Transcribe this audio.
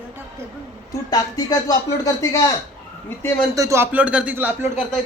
टाकते बघ. तू टाकते का, तू अपलोड करते का? मी ते म्हणतोय, तू अपलोड करते, तुला अपलोड करता.